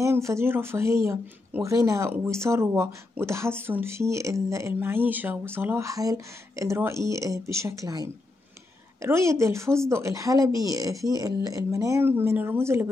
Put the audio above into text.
فدي رفاهية وغنى وثروة وتحسن في المعيشة وصلاح حال الرائي بشكل عام. رؤية الفستق الحلبي في المنام من الرموز اللي.